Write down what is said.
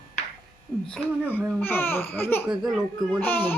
সে মানে ভয়ঙ্কর অবস্থা। লোককে বলছে।